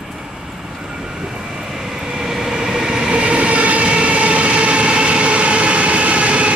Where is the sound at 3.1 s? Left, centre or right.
Right.